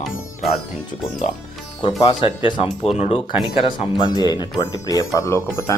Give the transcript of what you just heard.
ప్రార్థించుకుందాం. కృపా సత్య సంపూర్ణుడు, కనికర సంబంధి అయినటువంటి ప్రియ పరలోకపు.